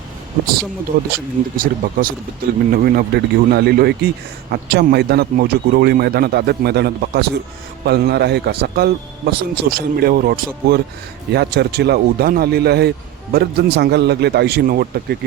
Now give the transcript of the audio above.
उत्सव द्वादश हिंदकेसरी बकासूरबद्दल मी नवीन अपडेट घेऊन आलेलो आहे की आजच्या मैदानात, मौजे कुरवळी मैदानात, आदत मैदानात बकासूर पळणार आहे का? सकाळपासून सोशल मीडियावर, व्हॉट्सअपवर या चर्चेला उधाण आलेलं आहे. बरेच जण सांगायला लागलेत 80-90% की.